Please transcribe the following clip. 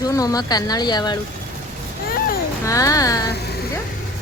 જૂનું મકાન નળિયા વાળું. હા, જો.